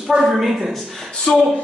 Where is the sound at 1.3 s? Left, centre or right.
Left.